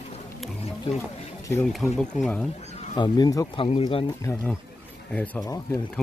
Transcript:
쭉 지금 경복궁 안 민속박물관에서.